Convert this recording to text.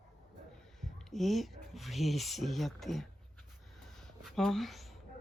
І висіяти. О.